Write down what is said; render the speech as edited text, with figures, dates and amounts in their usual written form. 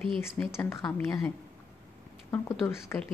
भी इसमें चंद खामियां हैं, उनको दुरुस्त कर।